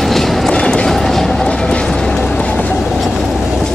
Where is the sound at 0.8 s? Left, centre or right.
Centre.